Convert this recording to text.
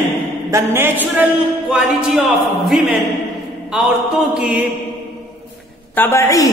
The natural quality of women, औरतों की तबई।